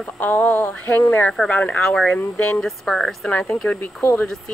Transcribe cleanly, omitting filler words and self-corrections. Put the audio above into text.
All hang there for about an hour and then disperse, and I think it would be cool to just see